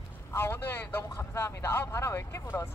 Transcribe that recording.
아, 오늘 너무 감사합니다. 아, 바람 왜 이렇게 불어?